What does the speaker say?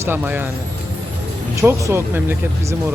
Ama yani. Çok soğuk memleket bizim orası.